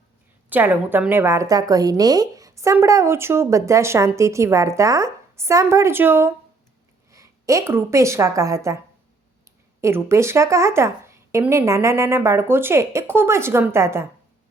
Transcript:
ચાલો, હું તમને વાર્તા કહીને સંભળાવું છું. બધા શાંતિથી વાર્તા સાંભળજો. એક રૂપેશ કાકા હતા. એ રૂપેશ કાકા હતા, એમને નાના નાના બાળકો છે એ ખૂબ જ ગમતા હતા.